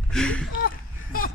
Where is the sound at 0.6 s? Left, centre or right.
Left.